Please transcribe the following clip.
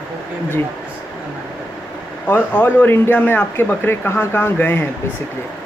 जी। और all over India में आपके बकरे कहाँ कहाँ गए हैं बेसिकली?